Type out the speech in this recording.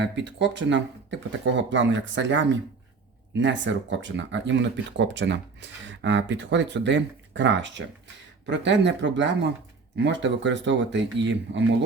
Підкопчена, типу такого плану, як салямі, не сирокопчена, а іменно підкопчена. Підходить сюди краще. Проте не проблема, можете використовувати і молочну.